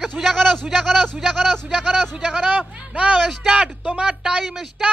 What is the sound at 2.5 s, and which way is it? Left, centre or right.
Speech, right.